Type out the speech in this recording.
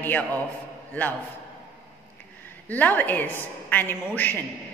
Idea of love. Love is an emotion.